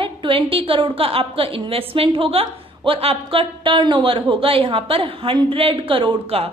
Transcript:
20 करोड़ का आपका इन्वेस्टमेंट होगा और आपका टर्नओवर होगा यहाँ पर 100 करोड़ का।